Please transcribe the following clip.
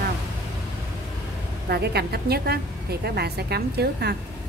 Và cái cành thấp nhất á, thì các bạn sẽ cắm trước ha.